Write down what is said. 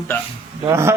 Tak.